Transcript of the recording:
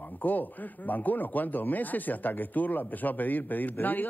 Bancó unos cuantos meses y hasta que Sturla empezó a pedir, pedir, pedir.